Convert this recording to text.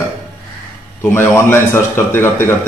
तो मैं online search करते करते करते।